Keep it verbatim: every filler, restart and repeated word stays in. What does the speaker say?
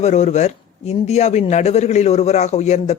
ஒருவர் இந்தியாவின் நடுவர்களில் ஒருவராக உயர்ந்த.